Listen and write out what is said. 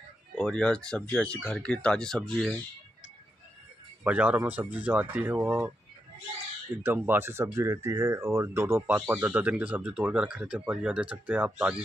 और यह सब्जी अच्छी घर की ताज़ी सब्जी है। बाज़ारों में सब्जी जो आती है वह एकदम बासी सब्जी रहती है और 2-2, 5-5, 10-10 दिन की सब्जी तोड़ कर रखे रहते हैं, पर यह देख सकते हैं आप ताज़ी।